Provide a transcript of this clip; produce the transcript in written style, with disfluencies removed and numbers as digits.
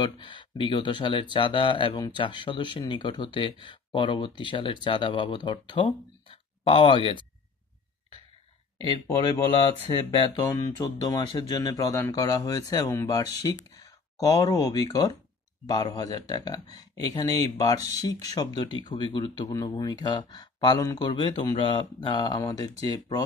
বিগত সালের চাঁদা এবং 4 সদস্যের নিকট হতে পরবর্তী সালের চাঁদা বাবদ অর্থ পাওয়া গেছে। এরপরে বলা আছে বেতন 14 মাসের জন্য প্রদান করা হয়েছে এবং বার্ষিক কর ও অভিকর 12,000 টাকা। এখানে এই বার্ষিক শব্দটি খুবই গুরুত্বপূর্ণ ভূমিকা পালন করবে। তোমরা আমাদের যে